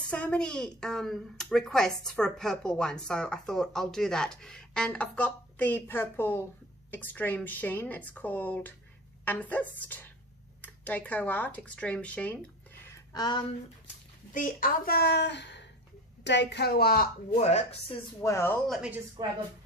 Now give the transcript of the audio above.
So many requests for a purple one, so I thought I'll do that. And I've got the purple Extreme Sheen. It's called Amethyst DecoArt Extreme Sheen. The other DecoArt works as well. Let me just grab a